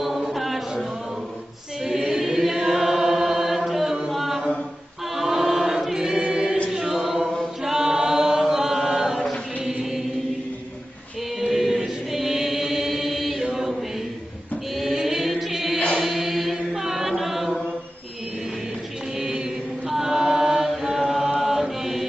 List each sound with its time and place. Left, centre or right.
0.0 s a sound: centre
2.0 s chant: centre
5.1 s choir: centre
5.4 s choir: centre
6.7 s chant: right
8.8 s chant: right
11.4 s chant: centre
15.0 s chant: centre
15.2 s music: centre
16.0 s chant: centre
19.1 s mantra: centre
19.9 s chant: centre